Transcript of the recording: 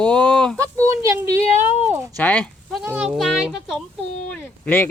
ก็ปูนอย่างเดียว ใช่ เพราะต้องเอาทรายผสมปูน เหล็ก